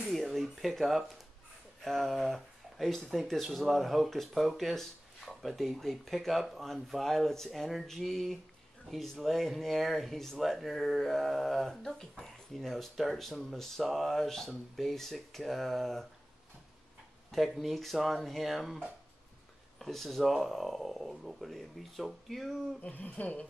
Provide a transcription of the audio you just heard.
Immediately pick up. I used to think this was a lot of hocus pocus, but they pick up on Violet's energy. He's laying there. He's letting her, Look at that. You know, start some massage, some basic techniques on him. This is all, oh, look at him. He's so cute.